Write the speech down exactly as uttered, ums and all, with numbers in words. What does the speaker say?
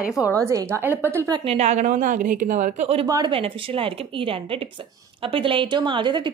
Follow ചെയ്യുക. എളുപ്പത്തിൽ pregnant ആകണമെന്ന് ആഗ്രഹിക്കുന്നവർക്ക് ഒരുപാട് ബെനിഫിഷ്യൽ ആയിരിക്കും ഈ രണ്ട് ടിപ്സ്. അപ്പോൾ ഇതിലേറ്റവും ആദ്യത്തെ ടിപ്പ്.